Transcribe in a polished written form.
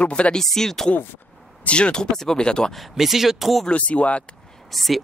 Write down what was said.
Le prophète a dit s'il trouve. Si je ne trouve pas, c'est pas obligatoire. Mais si je trouve le siwak, c'est